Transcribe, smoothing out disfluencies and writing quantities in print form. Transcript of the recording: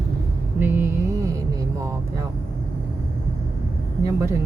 นี่ นี่หมอกเจ้า ยังบ่เถิง